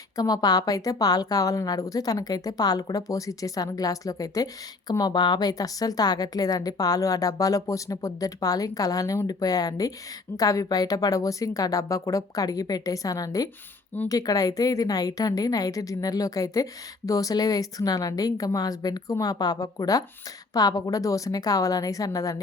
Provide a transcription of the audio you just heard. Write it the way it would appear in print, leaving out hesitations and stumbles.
ఇంకా మా పాప అయితే పాలు కావాలని అడిగితే తనకైతే పాలు కూడా పోసి ఇచ్చేసాను గ్లాస్లోకైతే. ఇంకా మా బాబు అయితే అస్సలు తాగట్లేదండి పాలు. ఆ డబ్బాలో పోసిన పొద్దటి పాలు ఇంకా అలానే ఉండిపోయాయండి. ఇంకా అవి బయట పడబోసి ఇంకా ఆ డబ్బా కూడా కడిగి పెట్టేశానండి. ఇంక ఇక్కడైతే ఇది నైట్ అండి. నైట్ డిన్నర్లోకి అయితే దోసలే వేస్తున్నానండి. ఇంకా మా హస్బెండ్కు, మా పాపకు కూడా, పాప కూడా దోసనే కావాలనేసి అన్నదండి.